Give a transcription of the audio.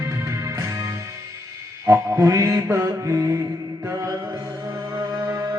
Ako'y maghihintay.